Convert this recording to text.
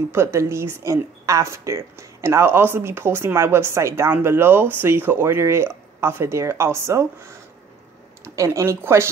You put the leaves in after. And I'll also be posting my website down below so you can order it off of there also. And any questions,